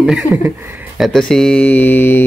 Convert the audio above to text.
Ito si